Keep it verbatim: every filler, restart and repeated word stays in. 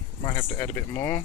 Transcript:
Might have to add a bit more.